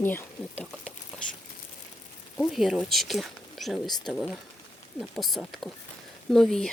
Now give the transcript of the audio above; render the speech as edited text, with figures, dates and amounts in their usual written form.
Ні, не так ото покажу. Огірочки вже виставила на посадку. Нові.